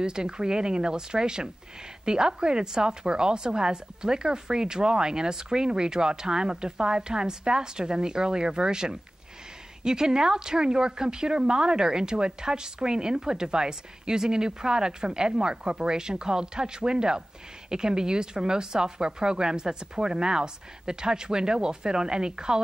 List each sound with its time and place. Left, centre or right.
0.0 s a woman's voice: right